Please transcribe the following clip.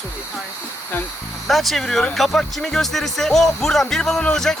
Ben çeviriyorum. Kapak kimi gösterirse o buradan bir balon alacak.